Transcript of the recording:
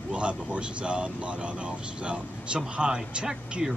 We'll have the horses out and a lot of other officers out. Some high-tech gear.